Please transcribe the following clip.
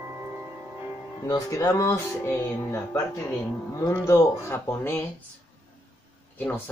Nos quedamos en la parte del mundo japonés que nos